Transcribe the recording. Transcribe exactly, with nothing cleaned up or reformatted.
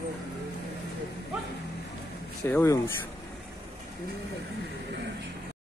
Şeye uyulmuş.